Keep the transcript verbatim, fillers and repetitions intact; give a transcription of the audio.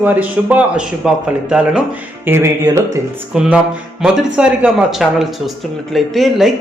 వారి శుభ అశుభ ఫలితాలను ఈ వీడియోలో తెలుసుకుందాం. మొదటిసారిగా మా ఛానల్ చూస్తున్నట్లయితే లైక్.